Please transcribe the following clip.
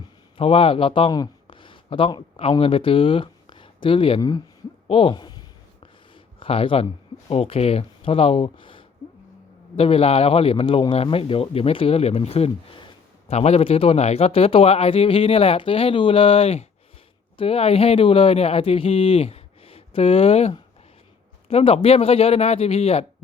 เพราะว่าเราต้องเอาเงินไปซื้อเหรียญโอ้ ขายก่อน โอเค เพราะเราได้เวลาแล้วเพราะเหรียญมันลงไงไม่เดี๋ยวไม่ซื้อแล้วเหรียญมันขึ้น ถามว่าจะไปซื้อตัวไหน ก็ซื้อตัว ICP เนี่ยแหละ ซื้อให้ดูเลย ซื้อไอให้ดูเลยเนี่ย ICP ซื้อ แล้วดอกเบี้ยมันก็เยอะเลยนะ ICP อ่ะ